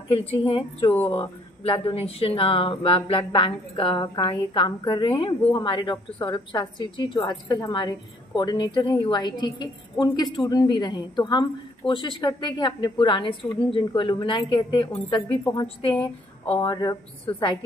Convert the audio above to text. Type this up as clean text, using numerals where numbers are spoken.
अखिल जी हैं जो blood donation blood bank का ये काम कर रहे हैं। वो हमारे डॉक्टर सौरभ शास्त्री जी जो आजकल हमारे कोऑर्डिनेटर हैं यूआईटी के, उनके स्टूडेंट भी रहे हैं। तो हम कोशिश करते हैं कि अपने पुराने स्टूडेंट जिनको एलुमनाई कहते हैं उन तक भी पहुंचते हैं और सोसाइटी।